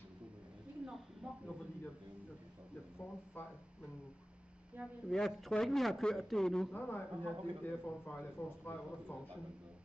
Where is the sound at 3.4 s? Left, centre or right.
Left.